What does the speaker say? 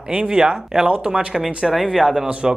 Enviar, ela automaticamente será enviada na sua